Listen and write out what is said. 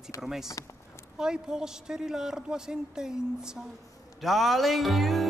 Promessi, ai posteri l'ardua sentenza. Darling, you.